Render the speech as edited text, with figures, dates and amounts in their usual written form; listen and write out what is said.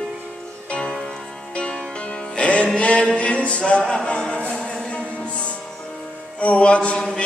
And yet his eyes are watching me.